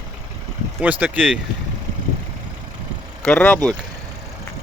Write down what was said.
Ось такий кораблик.